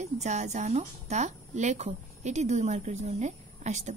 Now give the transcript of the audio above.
যা জানো তা লেখো, এটি 2 মার্কের জন্য আসতে পারে।